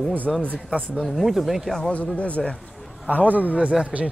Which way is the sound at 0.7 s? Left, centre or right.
Right.